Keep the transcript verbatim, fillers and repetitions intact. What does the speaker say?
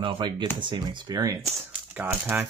Know if I could get the same experience. God Pack.